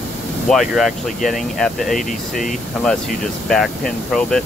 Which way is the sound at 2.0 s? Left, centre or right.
Left.